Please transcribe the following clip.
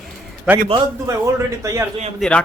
બાકી બધું ભાઈ ઓલરેડી તૈયાર છે, અહીંયા બધી.